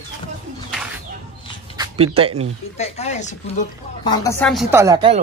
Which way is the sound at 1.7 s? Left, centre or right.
Centre.